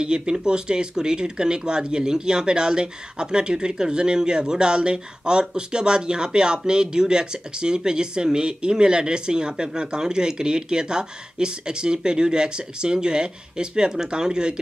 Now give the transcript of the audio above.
ये pin post है, इसको रीट्वीट करने के बाद ये लिंक यहाँ पे डाल दें, अपना ट्विटर का यूज़र नेम जो है वो डाल दें और उसके बाद यहाँ पे आपने ड्यूडेक्स एक्सचेंज पे जिससे मैं ईमेल एड्रेस से यहाँ पे अपना अकाउंट जो है क्रिएट किया था, इस एक्सचेंज पे ड्यूडेक्स एक्सचेंज जो है इस पे अपना अकाउंट जो है।